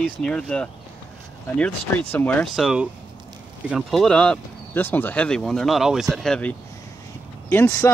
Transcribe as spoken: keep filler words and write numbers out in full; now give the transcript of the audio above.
Near the uh, near the street somewhere. So you're gonna pull it up. This one's a heavy one. They're not always that heavy. Inside.